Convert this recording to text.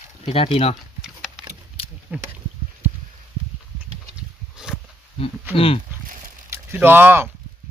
ဖံတၢ်ထံနီၤ. ထံဒီး